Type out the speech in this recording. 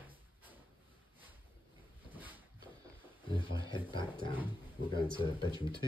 And if I head back down, we'll go into bedroom 2.